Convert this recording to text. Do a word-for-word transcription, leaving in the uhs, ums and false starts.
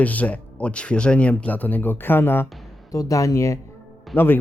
Że odświeżeniem dla Tony'ego Khana dodanie nowych.